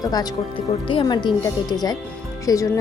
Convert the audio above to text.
কাজ করতে করতেই আমার দিনটা কেটে যায়, সেই জন্য।